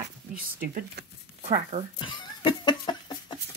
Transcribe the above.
You stupid cracker.